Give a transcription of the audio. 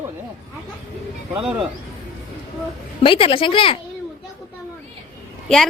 ಬೈತಾರಲ್ಲ ಶಂಕ್ರೆ. ಯಾರು?